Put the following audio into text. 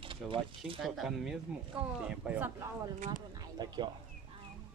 Celular tinha que tocar no mesmo tempo aí, ó. Tá aqui, ó.